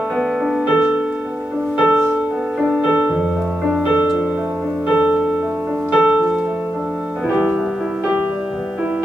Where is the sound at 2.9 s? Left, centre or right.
Centre.